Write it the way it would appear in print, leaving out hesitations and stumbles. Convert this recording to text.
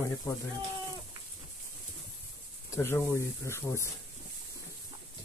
Ноги падают. Тяжело ей пришлось.